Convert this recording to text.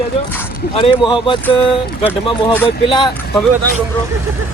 અને મોહબ્બત ગઢમાં મોહબ્બત પેલા હવે બતાવો ડુંગરો.